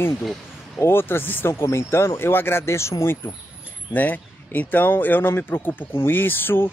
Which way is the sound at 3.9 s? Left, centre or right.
Left.